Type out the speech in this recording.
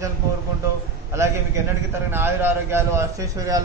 కోరుకుంటూ, అలాగే మీకు ఎన్నటికీ తరగని ఆయుర ఆరోగ్యాలు, అష్టైశ్వర్యాలు.